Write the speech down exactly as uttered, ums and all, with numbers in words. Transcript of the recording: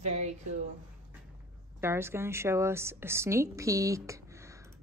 Very cool. Star's gonna show us a sneak peek.